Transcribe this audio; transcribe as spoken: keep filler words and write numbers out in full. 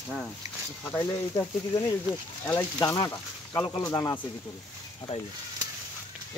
হ্যাঁ, ফাটাইলে এটা হচ্ছে কি জানি, এই যে এলাচ দানাটা, কালো কালো দানা আছে ভিতরে, ফাটাইলে।